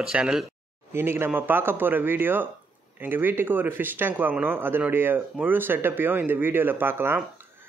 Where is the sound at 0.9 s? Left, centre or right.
Right.